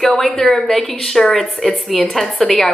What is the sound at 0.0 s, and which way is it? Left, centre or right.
Speech, centre.